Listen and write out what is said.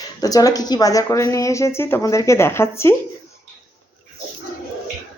তো চলো কী কী বাজার করে নিয়ে এসেছি তোমাদেরকে দেখাচ্ছি।